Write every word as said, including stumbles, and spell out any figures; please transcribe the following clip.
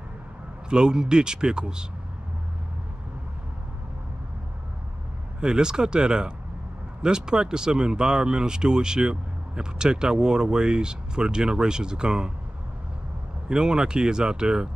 Floating ditch pickles. Hey, let's cut that out. Let's practice some environmental stewardship and protect our waterways for the generations to come. You don't want our kids out there.